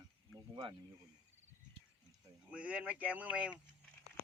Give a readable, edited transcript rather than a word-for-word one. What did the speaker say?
หมู่บ้านนี่อยู่พุ่น ใส่ มื้ออื่นมาแก้มือใหม่